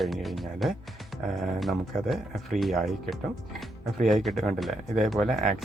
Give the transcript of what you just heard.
കഴിഞ്ഞ് കഴിഞ്ഞാൽ നമുക്കത് ഫ്രീ ആയി കിട്ടും. ഫ്രീ ആയി കിട്ടും. കണ്ടില്ലേ, ഇതേപോലെ.